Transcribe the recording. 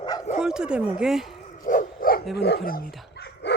콜트 대목의 에보니펄입니다.